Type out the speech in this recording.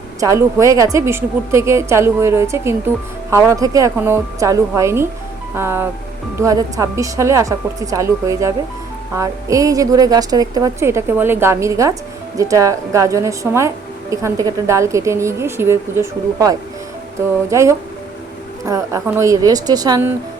চালু হয়ে গেছে, বিষ্ণুপুর থেকে চালু হয়ে রয়েছে, কিন্তু হাওড়া থেকে এখনও চালু হয়নি। 2026 সালে আশা করছি চালু হয়ে যাবে। আর এই যে দূরে গাছটা দেখতে পাচ্ছ, এটাকে বলে গামির গাছ, যেটা গাজনের সময় এখান থেকে একটা ডাল কেটে নিয়ে গিয়ে শিবের পুজো শুরু হয়। তো যাই হোক, এখন ওই রেল স্টেশন।